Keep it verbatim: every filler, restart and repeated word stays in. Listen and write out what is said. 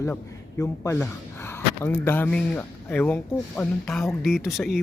Alam. Yung pala, ang daming, ewan ko anong tawag dito sa.